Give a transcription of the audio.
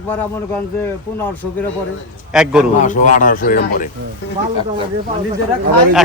একবার মনে করেন যে 1500 করে পরে। এক গরু। 1500 1800 এরকম পরে। নিজেরা খায়।